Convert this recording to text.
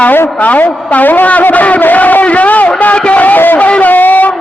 เต๋าเต๋าล่าเข้าไปอีกแล้ว อีกแล้วน่าจะไม่ลง